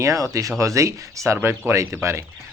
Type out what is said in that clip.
অতি সহজেই সারভাইভ করাইতে পারে।